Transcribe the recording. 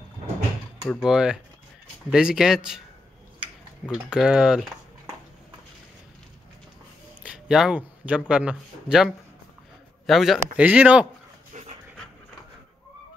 Good boy. Daisy catch. Good girl. Yahoo jump करना, jump. Yahoo jump. Daisy no.